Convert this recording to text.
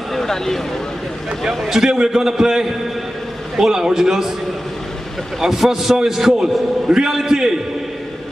Today we're gonna play all our originals. Our first song is called Reality.